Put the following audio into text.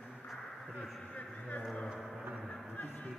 Встреча мирового арена 2003.